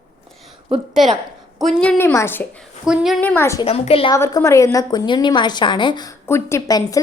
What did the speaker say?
ഉത്തരം കുഞ്ഞുണ്ണി മാഷ്. കുഞ്ഞുണ്ണി മാഷ്, നമുക്കെല്ലാവർക്കും അറിയുന്ന കുഞ്ഞുണ്ണി മാഷാണ് കുറ്റി പെൻസിൽ.